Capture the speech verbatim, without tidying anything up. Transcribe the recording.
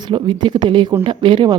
విద్యకు తెలియకుండా వేరే వాళ్ళ.